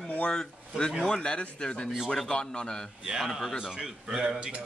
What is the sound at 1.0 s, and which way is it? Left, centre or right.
Speech, centre.